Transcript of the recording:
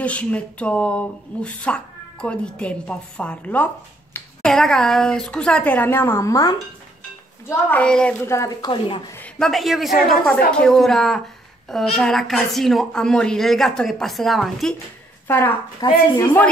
Io ci metto un sacco di tempo a farlo. Raga, scusate, era mia mamma. E lei è venuta la piccolina. Vabbè, io vi saluto qua perché ora farà casino a morire. Il gatto che passa davanti farà casino a morire.